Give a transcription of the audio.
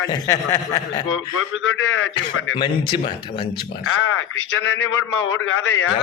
గోపితోటే చెప్పాను నేను. మంచి మాట, మంచి మాట. క్రిస్టియన్ అని వాడు మా వాడు కాదయ్యా.